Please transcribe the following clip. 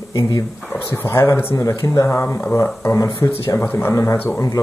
Irgendwie, ob sie verheiratet sind oder Kinder haben, aber man fühlt sich einfach dem anderen halt so unglaublich.